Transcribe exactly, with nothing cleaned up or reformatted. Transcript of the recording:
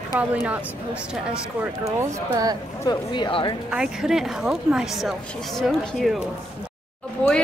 Probably not supposed to escort girls, but but we are. I couldn't help myself. She's so cute. A boy.